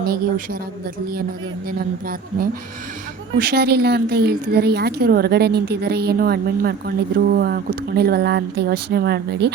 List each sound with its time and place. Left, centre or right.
0.0 s a woman's voice: right
3.3 s a woman's voice: right